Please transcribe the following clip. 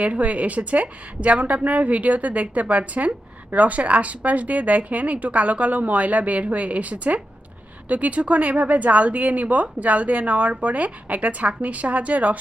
বের হয়ে এসেছে, যেমনটা আপনারা ভিডিওতে দেখতে পাচ্ছেন। রসের আশপাশ দিয়ে দেখেন একটু কালো কালো ময়লা বের হয়ে এসেছে। তো কিছুক্ষণ এভাবে জাল দিয়ে নিব। জাল দিয়ে নেওয়ার পরে একটা ছাঁকনির সাহায্যে রস।